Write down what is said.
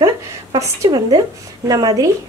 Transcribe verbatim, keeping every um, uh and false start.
First வந்து இந்த மாதிரி.